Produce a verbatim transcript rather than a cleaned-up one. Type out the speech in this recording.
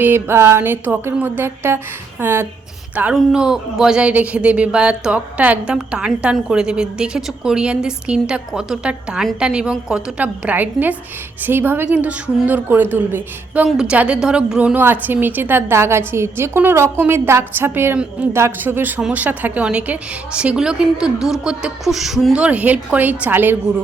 বা মানে ত্বকের মধ্যে একটা তারুণ্য বজায় রেখে দেবে বা ত্বকটা একদম টান টান করে দেবে। দেখেছো কোরিয়ানদের স্কিনটা কতটা টান টান এবং কতটা ব্রাইটনেস, সেইভাবে কিন্তু সুন্দর করে তুলবে। এবং যাদের ধরো ব্রণ আছে, মেচেদার দাগ আছে, যে কোনো রকমের দাগ ছাপের দাগ ছোপের সমস্যা থাকে অনেকের, সেগুলো কিন্তু দূর করতে খুব সুন্দর হেল্প করে এই চালের গুঁড়ো।